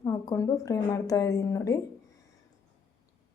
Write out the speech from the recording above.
ಹಾಕ್ಕೊಂಡು ಫ್ರೈ ಮಾಡ್ತಾಯಿದ್ದೀನಿ ನೋಡಿ.